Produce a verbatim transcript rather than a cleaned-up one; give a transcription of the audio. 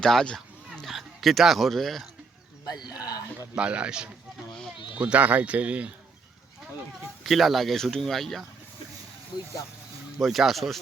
তাজ কিতা করে বালাস কোথা খাইছে রে? কিলা লাগে শুটিং আইয়া? বইটা আসোস।